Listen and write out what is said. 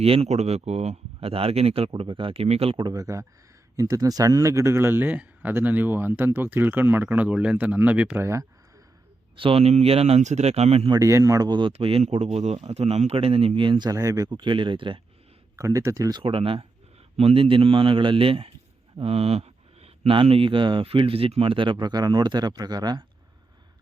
ಏನು ಕೊಡಬೇಕು, ಅದು ಆರ್ಗ್ಯಾನಿಕಲ್ಲಿ ಕೊಡಬೇಕಾ, ಕೆಮಿಕಲ್ ಕೊಡಬೇಕಾ, ಇಂಥದ್ದನ್ನ ಸಣ್ಣ ಗಿಡಗಳಲ್ಲಿ ಅದನ್ನು ನೀವು ಹಂತ ಹಂತವಾಗಿ ತಿಳ್ಕೊಂಡು ಮಾಡ್ಕೊಳೋದು ಒಳ್ಳೆ ಅಂತ ನನ್ನ ಅಭಿಪ್ರಾಯ. ಸೊ ನಿಮ್ಗೇನಾನ ಅನಿಸಿದ್ರೆ ಕಾಮೆಂಟ್ ಮಾಡಿ, ಏನು ಮಾಡ್ಬೋದು ಅಥವಾ ಏನು ಕೊಡ್ಬೋದು ಅಥವಾ ನಮ್ಮ ಕಡೆಯಿಂದ ನಿಮ್ಗೆ ಏನು ಸಲಹೆ ಬೇಕು ಕೇಳಿ ರೈತರೆ, ಖಂಡಿತ ತಿಳಿಸ್ಕೊಡೋಣ. ಮುಂದಿನ ದಿನಮಾನಗಳಲ್ಲಿ ನಾನು ಈಗ ಫೀಲ್ಡ್ ವಿಸಿಟ್ ಮಾಡ್ತಾ ಇರೋ ಪ್ರಕಾರ, ನೋಡ್ತಾ ಇರೋ ಪ್ರಕಾರ.